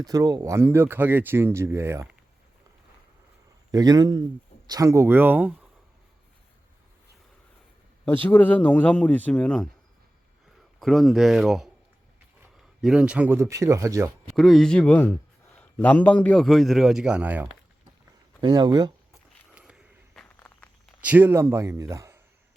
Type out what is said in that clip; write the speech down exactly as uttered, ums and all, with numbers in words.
로 완벽하게 지은 집이에요. 여기는 창고고요. 시골에서 농산물이 있으면은 그런 대로 이런 창고도 필요하죠. 그리고 이 집은 난방비가 거의 들어가지가 않아요. 왜냐고요? 지열난방입니다.